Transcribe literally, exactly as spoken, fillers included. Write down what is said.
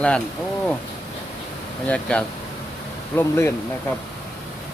ร้าน โอ้ บรรยากาศ ร่มรื่นนะครับ